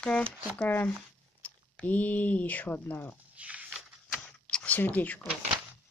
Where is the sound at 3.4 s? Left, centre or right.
Right.